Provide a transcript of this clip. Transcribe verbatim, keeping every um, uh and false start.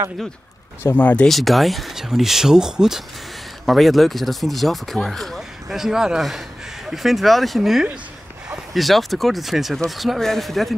Eigenlijk doet. Zeg maar, deze guy, zeg maar, die is zo goed. Maar weet je wat leuk is? Dat vindt hij zelf ook heel erg. Dat is niet waar. Hoor. Ik vind wel dat je nu jezelf tekort doet, Vincent. Want volgens mij ben jij de vedette in.